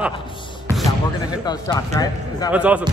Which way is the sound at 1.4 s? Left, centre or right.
Centre.